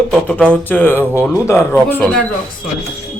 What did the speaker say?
ততটা হচ্ছে হলুদ আর রক সল্ট। হলুদ আর রক সল্ট।